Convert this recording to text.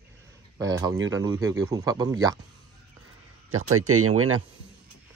Và hầu như là nuôi theo kiểu phương pháp bấm giật, chặt tay chi nha quý anh em.